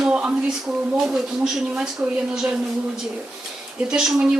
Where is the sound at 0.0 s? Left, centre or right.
Centre.